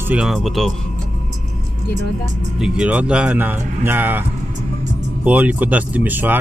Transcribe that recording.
Φύγαμε από την Γερόντα, μια πόλη κοντά στην Τιμισοάρα.